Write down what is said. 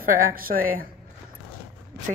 For actually.